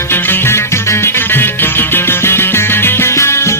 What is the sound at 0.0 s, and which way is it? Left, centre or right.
Music, left.